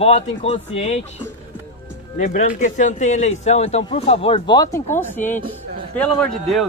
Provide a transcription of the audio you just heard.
Votem consciente. Lembrando que esse ano tem eleição, então por favor, votem consciente. Pelo amor de Deus.